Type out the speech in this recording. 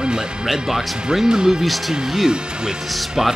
And let Redbox bring the movies to you with Spot.